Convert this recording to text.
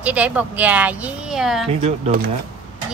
Chỉ để bột gà với miếng đường nữa.